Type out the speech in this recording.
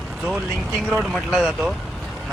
जो linking road म्हटला जातो.